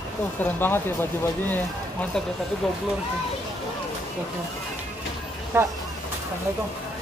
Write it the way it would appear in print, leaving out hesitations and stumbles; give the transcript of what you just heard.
Tuh keren banget ya baju-bajunya ya. Mantap ya, tapi gue blur sih. Oke. Kak, assalamualaikum.